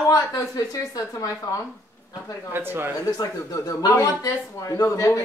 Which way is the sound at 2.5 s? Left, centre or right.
Right.